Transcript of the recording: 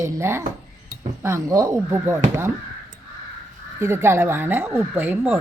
இல்லை, வாங்கோ உப்பு போடுவோம். இதுக்கு அளவான உப்பையும் போடுவோம்.